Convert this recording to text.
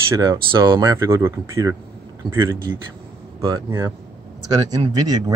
Shit out. So I might have to go to a computer geek. But yeah, it's got an NVIDIA.